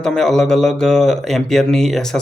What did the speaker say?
તમે અલગ અલગ એમ્પિયરની.